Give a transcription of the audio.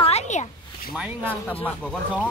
Máy ngang tầm mặt của con chó.